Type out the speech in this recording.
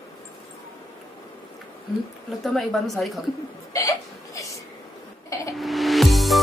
लगता है मैं एक बार में सारी खा गई।